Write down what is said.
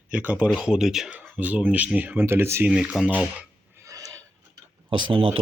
Яка переходить в зовнішній вентиляційний канал. Основна